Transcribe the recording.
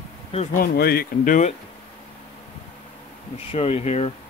Here's one way you can do it. Let me show you here.